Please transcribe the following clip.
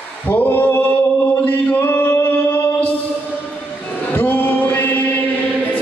Holy Ghost, do it.